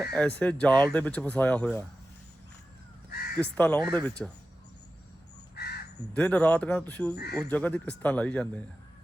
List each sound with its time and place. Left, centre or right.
0.0 s speech: centre
3.1 s crow: left
3.3 s speech: centre
5.5 s crow: left
6.1 s speech: centre